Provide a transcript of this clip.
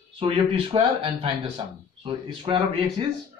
So you have to square and find the sum. So square of x is